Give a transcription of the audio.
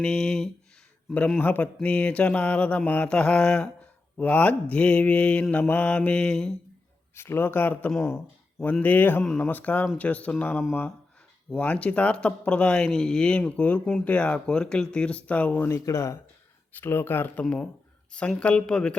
బ్రహ్మపత్ని చ నారద మాతః వాగ్దేవ్యై నమామి. శ్లోకార్థము: వందేహం నమస్కారం చేస్తున్నానమ్మా, వాంఛితార్థప్రదాయిని, ఏమి కోరుకుంటే ఆ కోరికలు తీరుస్తావు అని ఇక్కడ శ్లోకార్థము. సంకల్ప.